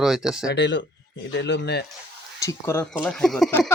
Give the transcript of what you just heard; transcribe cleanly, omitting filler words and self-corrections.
হইতেছে। এটা হলো মানে ঠিক করার ফলে খাইব আর কি।